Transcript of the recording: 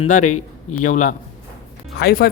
Khandare, Yeola. Hi fi.